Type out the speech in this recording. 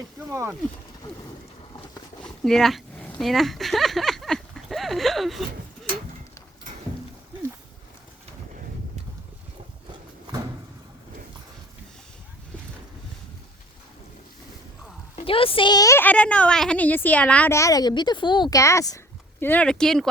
Come on. นี่นะ นี่นะ You see, I don't know why, honey, you see around there, like a beautiful grass. You know the green.